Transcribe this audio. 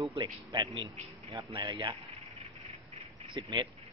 ลูกเหล็ก 8 มิลนะครับในระยะ 10 เมตร